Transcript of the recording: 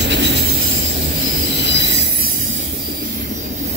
(no speech)